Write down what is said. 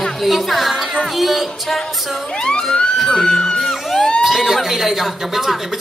23อายุพี่ ช่างสูงจริงๆคืนนี้ ไม่รู้มันมีอะไร ยังไม่ถึงยังไม่